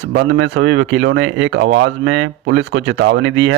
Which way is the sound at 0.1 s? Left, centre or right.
Right.